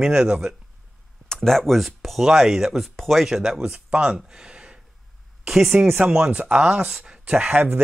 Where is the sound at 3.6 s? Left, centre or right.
Right.